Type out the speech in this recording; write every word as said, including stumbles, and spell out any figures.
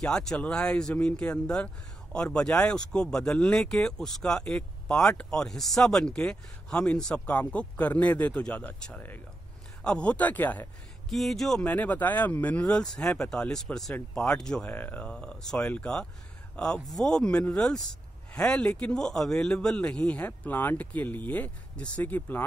क्या चल रहा है इस ज़मीन के अंदर, और बजाय उसको बदलने के उसका एक पार्ट और हिस्सा बन के हम इन सब काम को करने दे तो ज़्यादा अच्छा रहेगा। अब होता क्या है कि ये जो मैंने बताया मिनरल्स हैं, पैंतालीस परसेंट पार्ट जो है सॉइल का, आ, वो मिनरल्स है लेकिन वो अवेलेबल नहीं है प्लांट के लिए, जिससे कि प्लांट।